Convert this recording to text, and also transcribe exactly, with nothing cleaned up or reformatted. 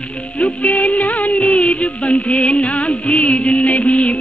रुके ना नीर बंधे ना धीर नहीं।